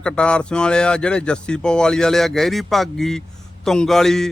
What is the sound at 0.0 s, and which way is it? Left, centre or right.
Speech, centre.